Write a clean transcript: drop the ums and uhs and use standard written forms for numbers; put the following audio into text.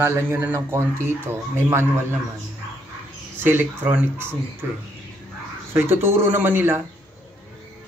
Alam nyo na ng konti ito, may manual naman. Sa electronics nito eh. So ituturo naman nila.